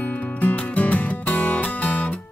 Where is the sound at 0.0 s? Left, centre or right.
Left.